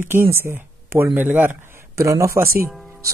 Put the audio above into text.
2015 por Melgar, pero no fue así.